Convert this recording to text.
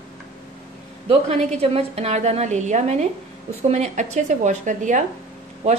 2 खाने के चम्मच अनारदाना ले लिया मैंने, उसको मैंने अच्छे से वॉश कर लिया। वॉश।